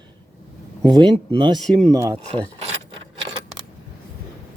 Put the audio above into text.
Винт на 17.